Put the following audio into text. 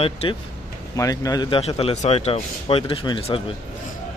Trip. মানিক নয় যদি আসে তাহলে 6টা 35 মিনিট আসবে।